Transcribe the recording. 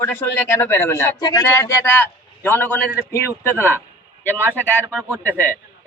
ওটা শুনলে কেন বেরোবে না? ওখানে যে একটা জনগণের যে ভিড় উঠতেছে না, যে মানুষের গায়ের উপর পড়তেছে।